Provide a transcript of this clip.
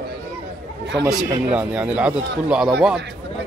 وخمس حملان، يعني العدد كله على بعض.